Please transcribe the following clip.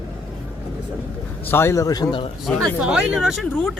Soil erosion. Soil erosion root.